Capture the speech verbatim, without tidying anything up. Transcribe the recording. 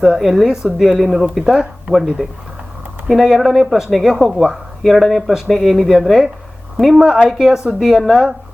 ಎಲ್ಲಿ ಸುದ್ದಿಯಲ್ಲಿ ನಿರೂಪಿತಗೊಂಡಿದೆ. ಇನ್ನು ಎರಡನೇ ಪ್ರಶ್ನೆಗೆ ಹೋಗುವ. ಎರಡನೇ ಪ್ರಶ್ನೆ ಏನಿದೆ ಅಂದರೆ, ನಿಮ್ಮ ಆಯ್ಕೆಯ ಸುದ್ದಿಯನ್ನು.